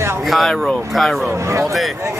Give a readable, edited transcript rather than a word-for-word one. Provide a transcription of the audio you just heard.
Cairo, Cairo. All day.